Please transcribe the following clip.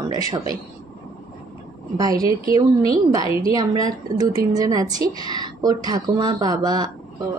আমরা সবাই, বাইরের কেউ নেই, বাড়িরই আমরা দু তিনজন আছি। ওর ঠাকুমা, বাবা।